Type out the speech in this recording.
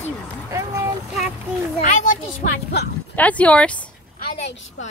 I'm gonna pack these up. I want the SpongeBob. That's yours. I like SpongeBob.